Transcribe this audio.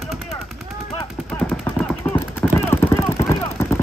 Over here. Left, left, left. He moves. Burrito, burrito, burrito.